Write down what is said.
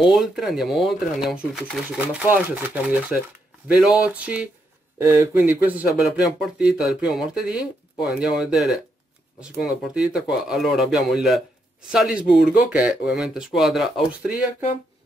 Oltre, andiamo oltre, andiamo subito sulla seconda fascia, cerchiamo di essere veloci. Quindi questa sarebbe la prima partita del primo martedì. Poi andiamo a vedere la seconda partita qua. Allora abbiamo il Salisburgo, che è ovviamente squadra austriaca.